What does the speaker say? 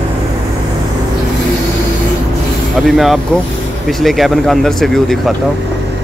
अभी मैं आपको पिछले कैबिन का अंदर से व्यू दिखाता हूँ।